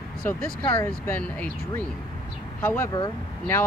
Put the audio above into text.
So this car has been a dream. However, now